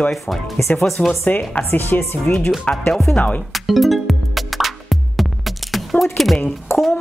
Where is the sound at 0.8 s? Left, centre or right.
Centre.